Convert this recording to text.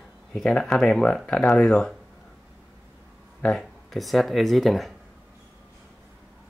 Thì cái app này em đã download rồi. Đây, cái set exit này này.